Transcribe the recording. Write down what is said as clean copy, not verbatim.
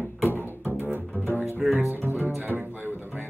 My experience includes having played with the